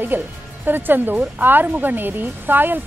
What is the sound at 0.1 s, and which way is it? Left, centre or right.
Speech, right.